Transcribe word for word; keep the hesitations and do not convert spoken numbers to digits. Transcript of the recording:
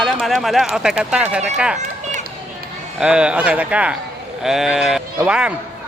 แล้วมาแล้วมาแล้วเอาใส่ตะกร้าใส่ตะกร้า เออเอาใส่ตะกร้าเออระวัง